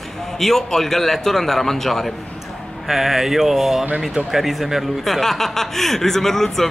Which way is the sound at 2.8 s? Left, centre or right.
Centre.